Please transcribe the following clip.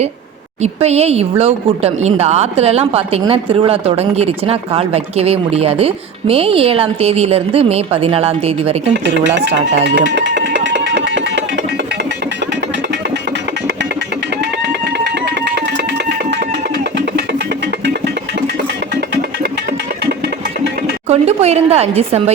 இப்பயே இவ்வளோ கூட்டம். இந்த ஆற்றுலலாம் பார்த்தீங்கன்னா திருவிழா தொடங்கிருச்சுன்னா கால் வைக்கவே முடியாது. மே 7ஆம் தேதியிலிருந்து மே 14ஆம் தேதி வரைக்கும் திருவிழா ஸ்டார்ட் ஆகிரும். கொண்டு போயிருந்த 5 செம்பை.